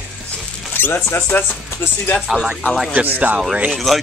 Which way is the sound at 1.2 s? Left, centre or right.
Left.